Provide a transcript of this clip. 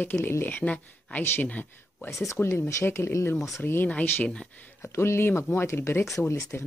اللي إحنا عايشينها وأساس كل المشاكل اللي المصريين عايشينها. هتقولي مجموعة البريكس والاستغناء.